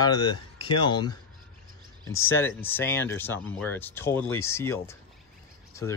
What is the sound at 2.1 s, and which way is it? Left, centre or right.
Speech, left.